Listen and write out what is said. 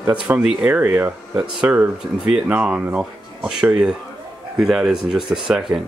That's from the area that served in Vietnam, and I'll show you who that is in just a second.